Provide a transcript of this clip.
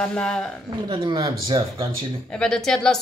ما هذه ما بزاف كان شي. بعدا هاد.